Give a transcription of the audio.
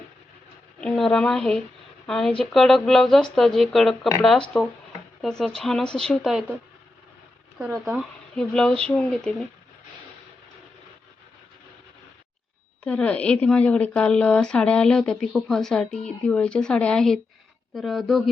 नरम आहे आणि जे कडक ब्लाऊज असतं, जे कडक कपडा असतो त्याचं छान असं शिवता येतं. तर आता हे ब्लाऊज शिवून घेते मी. तर येथे माझ्याकडे काल साड्या आल्या होत्या पिको फॉलसाठी, दिवाळीच्या साड्या आहेत. तर दोघी.